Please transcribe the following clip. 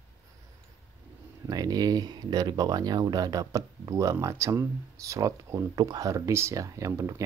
Nah, ini dari bawahnya udah dapet dua macam slot untuk harddisk ya, yang bentuknya.